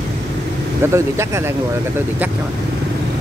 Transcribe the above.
Ngã tư địa chất đang gọi là ngã tư địa chất các bạn.